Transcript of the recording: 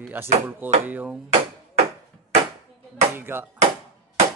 I-assemble ko yung biga.